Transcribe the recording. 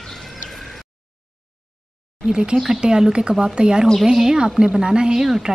ये देखें खट्टे आलू के कबाब तैयार हो गए हैं। आपने बनाना है और ट्राई।